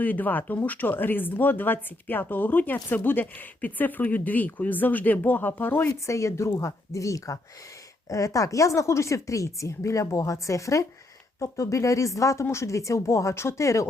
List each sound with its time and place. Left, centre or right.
0.0 s speech: left
5.9 s speech: left